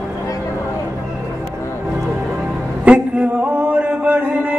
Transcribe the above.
एक और बढ़ने।